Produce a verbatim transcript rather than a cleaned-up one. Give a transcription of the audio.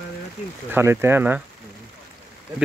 खा लेते हैं ना।